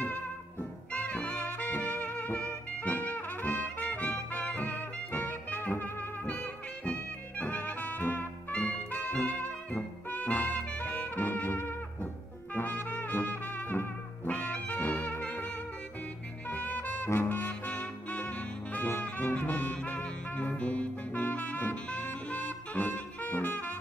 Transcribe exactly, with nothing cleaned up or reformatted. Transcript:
(no speech)